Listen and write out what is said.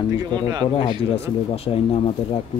করার পরে হাজি রাসুলের বাসায় আইনা আমাদের রাখলো।